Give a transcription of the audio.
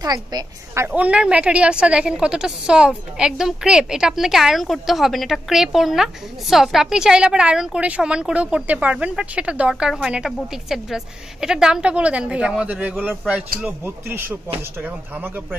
থাকবে। আর ওড়নার ম্যাটেরিয়ালসটা দেখেন কতটা সফট, একদম ক্রেপ। এটা আপনাকে আয়রন করতে হবে না, এটা ক্রেপ ওড়না, সফট। আপনি চাইলে আবার আয়রন করে সমান করেও পরতে পারবেন, বাট সেটা দরকার হয় না। এটা বুটিক্সের ড্রেস। এটার দামটা বলে দেন ভাইয়া। এটা আমাদের রেগুলার প্রাইস ছিল 3250 টাকা, এখন ধামাকা প্রাইস।